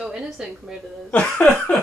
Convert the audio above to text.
So innocent compared to this.